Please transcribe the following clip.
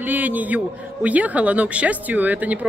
Уехала, но, к счастью, это не просто.